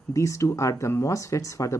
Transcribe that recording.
These two are the MOSFETs for the